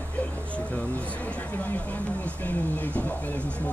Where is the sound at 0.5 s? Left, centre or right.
Centre.